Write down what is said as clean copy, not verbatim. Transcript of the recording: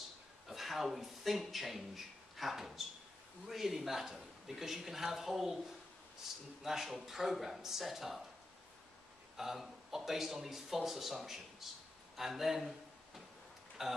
Of how we think change happens really matter, because you can have whole national programs set up based on these false assumptions, and then